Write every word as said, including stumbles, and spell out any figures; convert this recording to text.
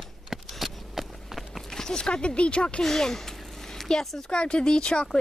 Subscribe to The Chocolate Ian. Yeah, subscribe to The Chocolate.